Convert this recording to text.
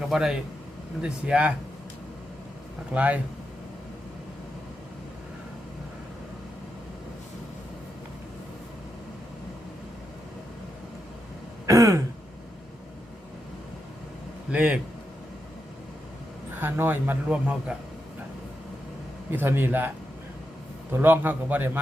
ก็บ่ได้มันได้เสีย หลากหลาย เลข ฮานอยมัดรวมเฮาก็ มีเท่านี้ละ ตัวรองเฮาก็บ่ได้มา